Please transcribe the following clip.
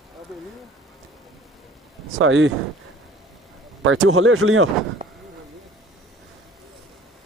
Isso aí. Partiu o rolê, Julinho?